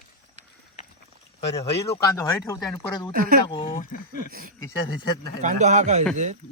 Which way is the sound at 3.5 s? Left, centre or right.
Centre.